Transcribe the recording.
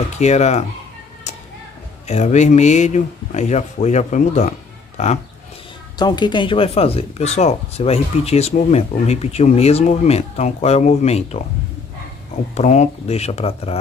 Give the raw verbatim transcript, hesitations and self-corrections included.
Aqui era, era vermelho, aí já foi, já foi mudando, tá? Então o que que a gente vai fazer? Pessoal, você vai repetir esse movimento. Vamos repetir o mesmo movimento. Então qual é o movimento? Ó? O pronto, deixa pra trás.